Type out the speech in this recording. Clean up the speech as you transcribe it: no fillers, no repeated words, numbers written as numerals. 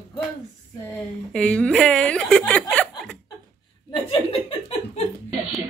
Amen.